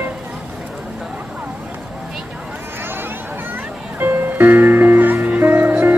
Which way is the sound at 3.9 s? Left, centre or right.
Right.